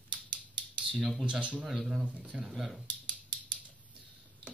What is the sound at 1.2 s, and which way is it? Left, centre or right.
Speech, right.